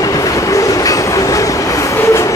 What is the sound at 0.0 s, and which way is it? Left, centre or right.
Train, left.